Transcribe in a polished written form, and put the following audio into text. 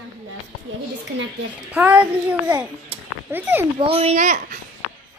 Left. Yeah, he disconnected. Probably he was like, it was boring.